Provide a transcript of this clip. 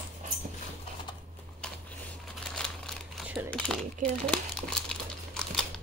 चलें जी, ये क्या है?